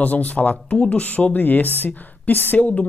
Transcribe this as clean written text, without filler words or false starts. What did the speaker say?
Nós vamos falar tudo sobre esse pseudo.